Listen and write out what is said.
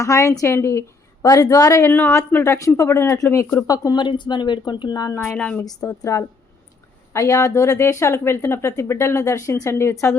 సహాయం చేయండి. వారి ద్వారా ఎన్నో ఆత్మలు రక్షింపబడినట్లు మీ కృప కుమ్మరించమని వేడుకుంటున్నాను నాయన. మీకు స్తోత్రాలు అయ్యా. దూరదేశాలకు వెళ్తున్న ప్రతి బిడ్డలను దర్శించండి. చదువు.